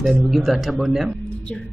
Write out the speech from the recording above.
Then we give the table name.